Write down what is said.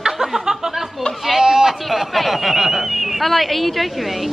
That's bullshit, because my teeth are fake. I'm like, are you joking me?